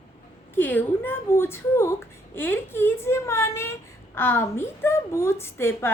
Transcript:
কেউ না বুঝুক এর কি যে মানে, আমি তা বুঝতে।